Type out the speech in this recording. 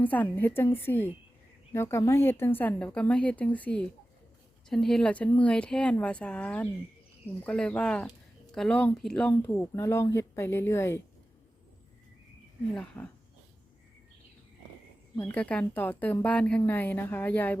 ซั้นเฮ็ดจั่งซี้ เดี๋ยวก็มาเฮ็ดจั่งซั้น เดี๋ยวก็มาเฮ็ดจั่งซี้ ฉันเห็นแล้วฉันเมื่อยแทนว่าซั้น ผมก็เลยว่าก็ลองผิดลองถูกเนาะ ลองเฮ็ดไปเรื่อยๆ นี่แหละค่ะ เหมือนกับการต่อเติมบ้านข้างในนะคะ ยาย